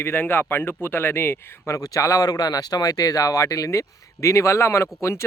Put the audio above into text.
ఈ విధంగా పండు పూతలని మనకు చాలా వరకు కూడా నష్టం అయితే వాటిల్లింది. దీనివల్ల మనకు కొంచెం.